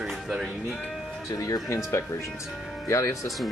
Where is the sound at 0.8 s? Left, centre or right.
Centre.